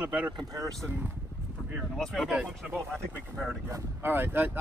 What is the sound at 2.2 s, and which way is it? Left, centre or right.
Speech, centre.